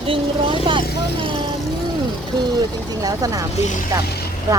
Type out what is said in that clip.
100 บาทเท่านั้น คือจริงๆแล้วสนามบินกับ